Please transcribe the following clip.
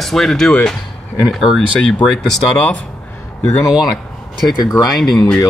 Best way to do it, or you say you break the stud off, you're gonna wanna take a grinding wheel.